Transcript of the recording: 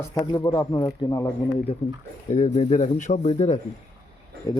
থাকলে পরে আপনার আর কেনা লাগবে না। এই দেখুন, এদের বেঁধে রাখুন, সব বেঁধে রাখি। এদের।